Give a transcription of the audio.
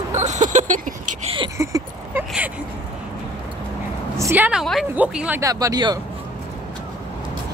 Sienna, why are you walking like that, buddy?